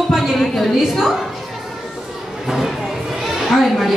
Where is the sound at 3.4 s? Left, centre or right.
Centre.